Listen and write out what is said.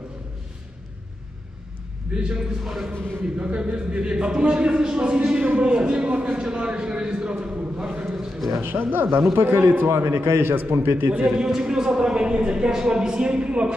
De aici nu dispare absolut nimic. Dacă aveți direct, Dar tu nu aveți nici la Siciliu, băieți. Poftim la cancelare și înregistrați acolo. Dacă aveți ceva. E așa, da, dar nu păcăliți oamenii, că aici spun petițiile. Coleg, eu ce vreau să atrag atenția, chiar și la biserică, la